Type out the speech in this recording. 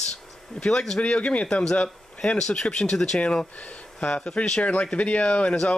If you like this video, give me a thumbs up and a subscription to the channel. Feel free to share and like the video, and as always,